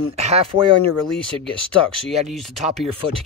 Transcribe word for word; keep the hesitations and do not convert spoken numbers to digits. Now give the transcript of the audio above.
Halfway on your release, it'd get stuck, so you had to use the top of your foot to